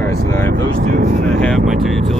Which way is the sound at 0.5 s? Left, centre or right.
Right.